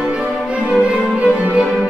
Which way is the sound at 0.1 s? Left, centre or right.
Centre.